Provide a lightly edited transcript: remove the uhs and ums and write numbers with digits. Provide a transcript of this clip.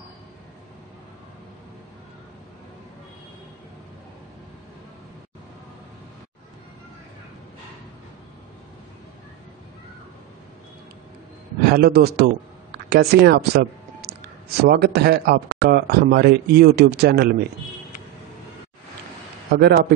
Hello दोस्तों, कैसे हैं आप सब। स्वागत है आपका हमारे YouTube channel में। अगर आप